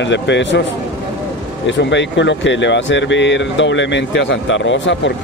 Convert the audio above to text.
De pesos. Es un vehículo que le va a servir doblemente a Santa Rosa porque